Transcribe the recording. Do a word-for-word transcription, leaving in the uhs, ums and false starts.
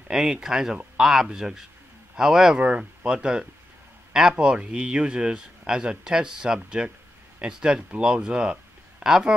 any kinds of objects. However, but the apple he uses as a test subject instead blows up. After